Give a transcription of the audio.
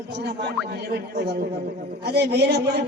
ఇచ్చిన మాట నిలబెట్టుకోగలుగుతాడు. అదే వేరే.